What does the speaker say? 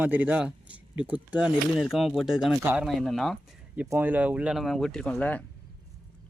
தெரியுதா? இப்படி குத்தா நெல் நெருக்கமாக போட்டதுக்கான காரணம் என்னென்னா, இப்போ இதில் உள்ள நம்ம உருட்டிருக்கோம்ல.